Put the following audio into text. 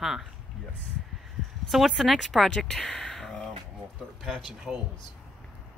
Huh? Yes. So what's the next project? I'm gonna start patching holes.